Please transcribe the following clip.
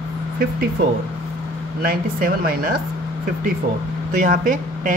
54, 97 minus 54, तो यहाँ पे।